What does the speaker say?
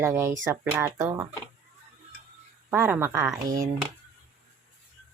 Lagay sa plato para makain.